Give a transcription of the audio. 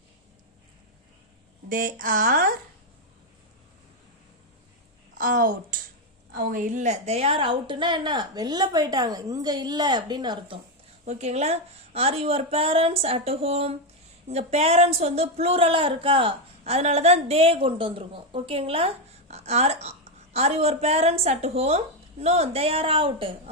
They are out. அவங்க இல்லை. They are அவுட்னா என்ன? வெளில போயிட்டாங்க, இங்கே இல்லை அப்படின்னு அர்த்தம். ஓகேங்களா? Are your parents at home? இங்கே பேரண்ட்ஸ் வந்து ப்ளூரலாக இருக்கா? அதனால தான் தே கொண்டு வந்திருக்கோம். ஓகேங்களா? Are your parents at home? No, they are out.